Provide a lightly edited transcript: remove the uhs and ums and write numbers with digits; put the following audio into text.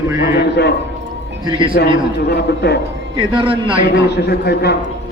드리겠습니다. 저 사람들도 깨달은 나이다.